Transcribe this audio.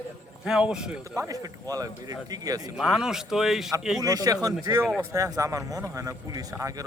হ্যাঁ, অবশ্যই হতে হবে। পানিশমেন্ট হওয়া লাগবে, এটা ঠিকই আছে। মানুষ তো এই আর পুলিশ এখন যে অবস্থায় আছে, আমার মনে হয় না পুলিশ আগের।